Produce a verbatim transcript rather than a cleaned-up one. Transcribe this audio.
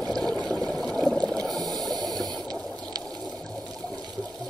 (no speech)